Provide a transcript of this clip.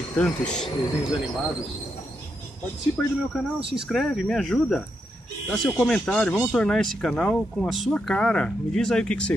Tantos desenhos animados. Participa aí do meu canal, se inscreve, me ajuda. Dá seu comentário, vamos tornar esse canal com a sua cara. Me diz aí o que que você